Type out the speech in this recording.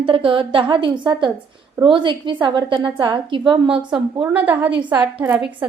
अंतर्गत 10 दिवसातच रोज 21 आवर्तनाचा किंवा मग संपूर्ण 10 दिवसात ठराविक.